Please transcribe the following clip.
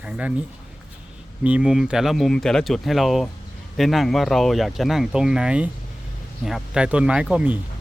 ทางด้านนี้ มีมุมแต่ละมุมแต่ละจุดให้เราได้นั่งว่าเราอยากจะนั่งตรงไหน นี่ครับใต้ต้นไม้ก็มี